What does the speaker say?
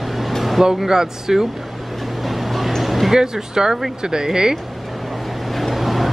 Logan got soup. You guys are starving today, hey?